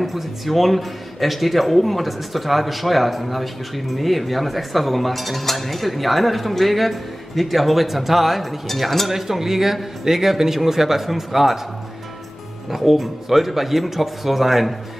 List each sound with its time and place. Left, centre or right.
0.0 s speech: centre
9.1 s speech: centre
12.7 s speech: centre